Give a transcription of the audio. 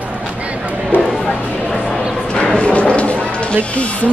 Look at.